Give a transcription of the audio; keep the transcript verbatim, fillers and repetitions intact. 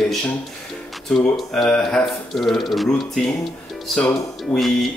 To uh, have a, a routine, so we.